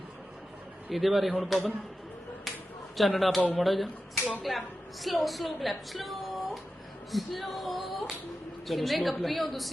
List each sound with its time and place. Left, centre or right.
0.9 s a woman's voice: centre
3.0 s a woman's voice: centre